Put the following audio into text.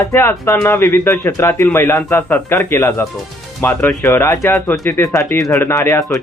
असे असताना विविध क्षेत्रातील महिलांचा सत्कार केला जातो. मात्र शहराच्या स्वच्छतेसाठी झडणाऱ्या.